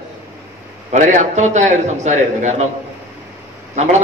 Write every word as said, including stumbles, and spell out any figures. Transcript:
വളരെ അർത്ഥവത്തായ ഒരു സംസാരമായിരുന്നു. കാരണം നമ്മളെ.